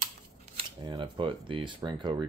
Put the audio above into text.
And I put the Sprinco